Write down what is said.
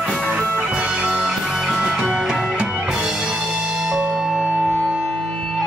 (no speech)